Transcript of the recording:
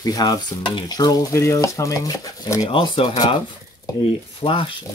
We have some Ninja Turtles videos coming, and we also have a Flash